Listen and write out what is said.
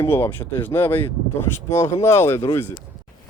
Вам щотижневий, тож погнали, друзі!